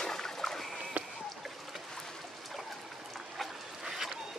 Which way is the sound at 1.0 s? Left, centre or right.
Right.